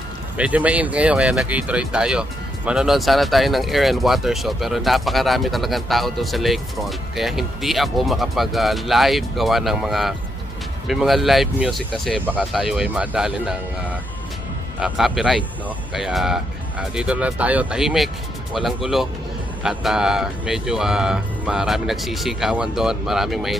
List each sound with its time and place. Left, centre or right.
0.4 s speech: centre